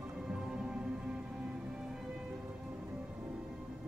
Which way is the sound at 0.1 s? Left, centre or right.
Centre.